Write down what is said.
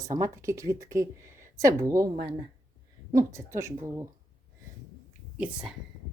Сама такі квітки. Це було в мене. Ну, це теж було. І це.